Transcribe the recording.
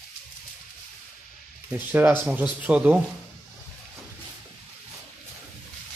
Jeszcze raz może z przodu.